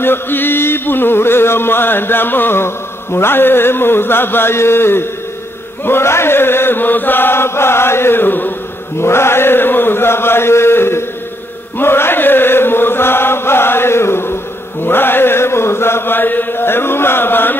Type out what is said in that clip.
Ìbùnú rẹ̀ ọmọ àdámọ̀, mùráyé mùsáfáyé. Mùráyé mùsáfáyé o, mùráyé mùsáfáyé. Mùráyé mùsáfáyé o, mùráyé mùsáfáyé. Ẹ̀rù máa bà mí.